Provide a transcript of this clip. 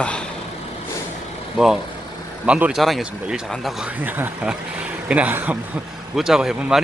뭐 만돌이 자랑이었습니다. 일 잘한다고 그냥 한번 웃자고 해본 말이.